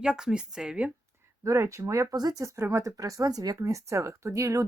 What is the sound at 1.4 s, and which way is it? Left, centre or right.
Speech, right.